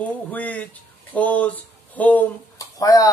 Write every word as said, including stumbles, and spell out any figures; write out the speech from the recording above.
Which, whose, whom, where.